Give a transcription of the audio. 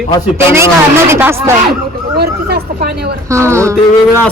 ते नाही का नदीत असतं. वरतीच असतं पाण्यावर. ते वेगळं.